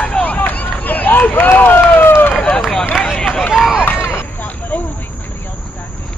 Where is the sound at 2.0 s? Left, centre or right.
Left.